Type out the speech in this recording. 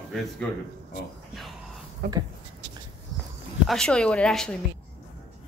It's good. Oh. Okay. I'll show you what it actually means.